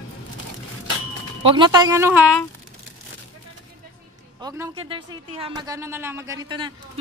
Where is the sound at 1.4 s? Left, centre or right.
Centre.